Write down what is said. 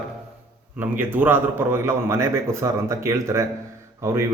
ನಮಗೆ ದೂರ ಆದರೂ ಪರವಾಗಿಲ್ಲ, ಒಂದು ಮನೆ ಬೇಕು ಸರ್ ಅಂತ ಕೇಳ್ತಾರೆ ಅವರು. ಈ.